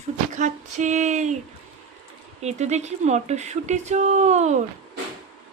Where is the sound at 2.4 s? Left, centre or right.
Right.